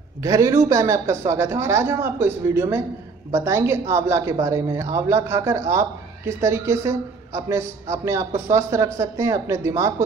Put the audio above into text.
घरेलू उपाय में आपका स्वागत है और आज हम आपको इस वीडियो में बताएंगे आंवला के बारे में। आंवला खाकर आप किस तरीके से अपने आप को स्वस्थ रख सकते हैं, अपने दिमाग को।